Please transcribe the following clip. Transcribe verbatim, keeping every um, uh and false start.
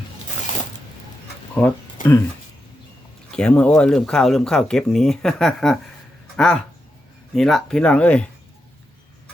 ขอ แขนมือโอ้ยเริ่มข้าวเริ่มข้าวเก็บหนี อ้าว นี่ละพี่น้องเอ้ย